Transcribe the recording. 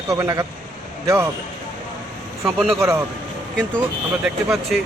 কবে নাগাদ দেওয়া হবে, সম্পন্ন করা হবে। কিন্তু আমরা দেখতে পাচ্ছি।